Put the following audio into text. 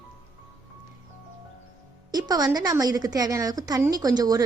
இப்போ வந்து நம்ம இதுக்கு தேவையான அளவுக்கு தண்ணி கொஞ்சம் ஒரு